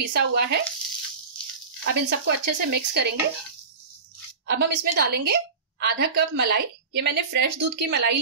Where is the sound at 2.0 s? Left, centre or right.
Right.